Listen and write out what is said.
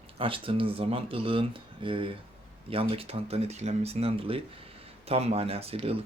Açtığınız zaman ılığın yandaki tanktan etkilenmesinden dolayı tam manasıyla ılık.